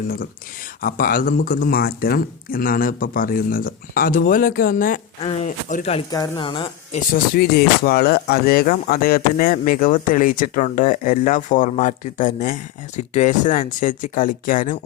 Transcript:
അപ്പോൾ അത് നമുക്കൊന്ന് മാറ്റണം എന്നാണ് ഇപ്പോൾ പറയുന്നത്. അതുപോലൊക്കെ തന്നെ ഒരു കളിക്കാരനാണ് യശസ്വി ജയ്സ്വാൾ. അദ്ദേഹം അദ്ദേഹത്തിന്റെ മികവ് തെളിയിച്ചിട്ടുണ്ട് എല്ലാ ഫോർമാറ്റിൽ തന്നെ. സിറ്റുവേഷൻ അനുസരിച്ച് കളിക്കാനും.